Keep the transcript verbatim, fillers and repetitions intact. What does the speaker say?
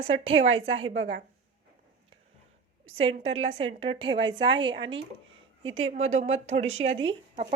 असं ठेवायचं आहे बघा, सेंटरला सेंटर ठेवायचं आहे आणि इथे मधोमध थोडीशी आधी आपण.